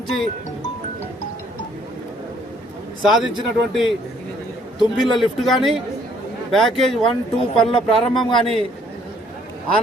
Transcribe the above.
సాధించినటువంటి తుంబిళ్ళ లిఫ్ట్ కానీ, ప్యాకేజ్ 1, 2 పనుల ప్రారంభం కానీ.